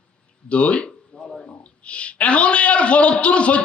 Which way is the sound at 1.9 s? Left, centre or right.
Left.